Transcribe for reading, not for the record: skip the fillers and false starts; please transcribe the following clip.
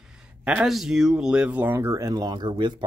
As you live longer and longer with